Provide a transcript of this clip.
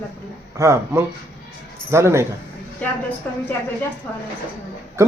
हां, मग झालं नाही का? 4 दिवस कमी, 4 दिवस जास्त व्हायला असं. कमी.